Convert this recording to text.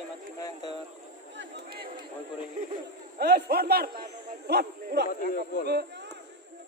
Shot মার, shot পুরা।